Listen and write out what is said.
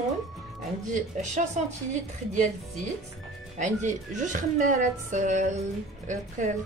عندي 10 سنتيلتر ديال الزيت، عندي جوج خمارات.